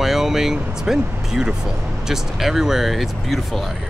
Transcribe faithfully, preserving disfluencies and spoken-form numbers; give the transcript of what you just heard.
Wyoming. It's been beautiful. Just everywhere, it's beautiful out here.